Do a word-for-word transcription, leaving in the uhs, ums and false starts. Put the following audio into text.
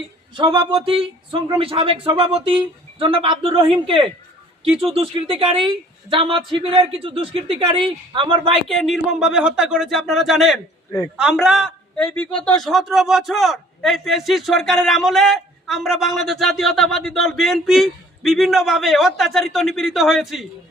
সভাপতি, সংগ্রামী সাবেক সভাপতি জনাব আব্দুর রহিমকে কিছু দুষ্কৃতিকারী, জামাত শিবিরের কিছু দুষ্কৃতিকারী আমার ভাইকে নির্মমভাবে হত্যা করেছে, আপনারা জানেন। আমরা এই বিগত সতেরো বছর এই ফ্যাসিস্ট সরকারের আমলে আমরা বাংলাদেশ জাতীয়তাবাদী দল বিএনপি বিভিন্নভাবে অত্যাচারিত নিপীড়িত হয়েছি।